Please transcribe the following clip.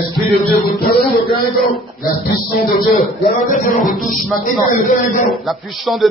L'Esprit de Dieu vous touche. La puissance de Dieu vous touche maintenant. La puissance de